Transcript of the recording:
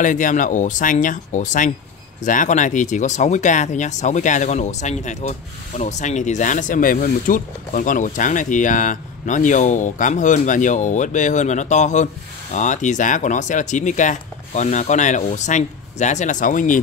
Lên cho em là ổ xanh nhá, ổ xanh. Giá con này thì chỉ có 60k thôi nhá, 60k cho con ổ xanh như này thôi. Con ổ xanh này thì giá nó sẽ mềm hơn một chút. Còn con ổ trắng này thì nó nhiều ổ cắm hơn và nhiều ổ USB hơn và nó to hơn. Đó thì giá của nó sẽ là 90k. Còn con này là ổ xanh, giá sẽ là 60.000.